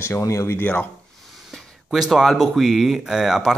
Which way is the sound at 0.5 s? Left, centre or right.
Left.